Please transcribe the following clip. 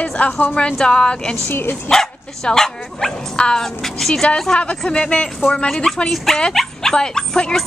Is a home run dog, and she is here at the shelter. She does have a commitment for Monday the 25th, but put your